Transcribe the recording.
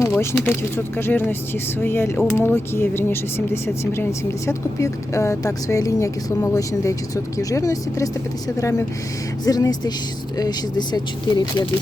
Молочний 5% жирності, своє, о, молокія, вірніше, 77 гривень 70 копійок. Так, своя лінія кисломолочний 9% жирності, 350 грамів, зернистий 64,50.